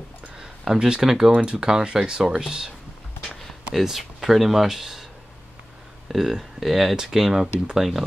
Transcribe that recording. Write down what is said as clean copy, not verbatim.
I'm just gonna go into Counter-Strike Source. It's pretty much, yeah, it's a game I've been playing a